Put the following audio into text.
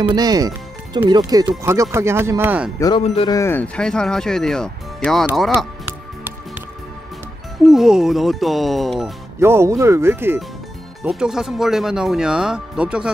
때문에 좀 이렇게 좀 과격하게 하지만 여러분들은 살살 하셔야 돼요. 야, 나와라. 우와, 나왔다. 야, 오늘 왜 이렇게 넓적사슴벌레만 나오냐?